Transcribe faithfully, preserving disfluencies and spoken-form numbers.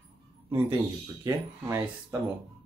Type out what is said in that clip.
Não entendi porquê, mas tá bom.